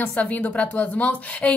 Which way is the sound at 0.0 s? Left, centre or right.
Left.